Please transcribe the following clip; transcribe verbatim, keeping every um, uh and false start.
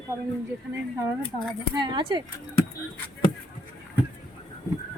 কারণ যেখানে দাঁড়ানো দাঁড়াবো। হ্যাঁ আছে।